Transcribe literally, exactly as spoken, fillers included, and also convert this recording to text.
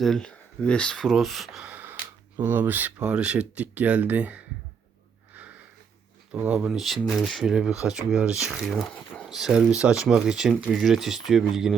Westfrost dolabı sipariş ettik, geldi. Dolabın içinden şöyle birkaç uyarı çıkıyor. Servis açmak için ücret istiyor, bilginiz.